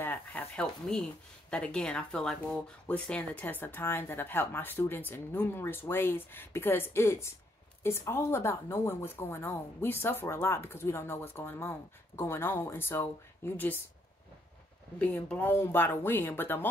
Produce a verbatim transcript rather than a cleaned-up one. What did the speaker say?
That have helped me, that again, I feel like will withstand the test of time, that have helped my students in numerous ways, because it's it's all about knowing what's going on. We suffer a lot because we don't know what's going on, going on. And so you just being blown by the wind. But the moment